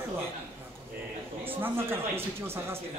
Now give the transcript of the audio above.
はこの砂の中から宝石を探すという。